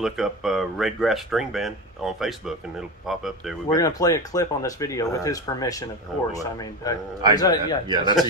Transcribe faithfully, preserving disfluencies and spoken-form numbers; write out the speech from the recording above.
Look up uh, Redgrass String Band on Facebook, and it'll pop up there. We've got- We're going to play a clip on this video with his permission, of course. boy. I mean, uh, Uh, I, is that, yeah, yeah, that's